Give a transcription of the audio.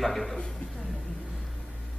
Gitu.